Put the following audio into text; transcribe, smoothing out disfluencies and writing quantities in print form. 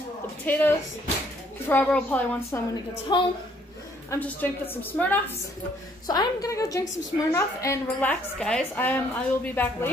The potatoes, because Robert will probably want some when he gets home. I'm just drinking some Smirnoffs. So I'm gonna go drink some Smirnoff and relax, guys. I will be back later.